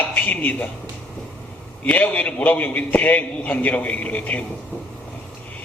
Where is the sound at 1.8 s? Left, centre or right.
Left.